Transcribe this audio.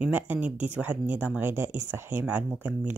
بما اني بديت واحد النظام غذائي صحي مع المكمل.